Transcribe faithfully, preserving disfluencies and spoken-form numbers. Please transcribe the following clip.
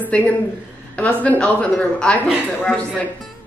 Thing in, it must have been an elephant in the room. I felt it where I was just like,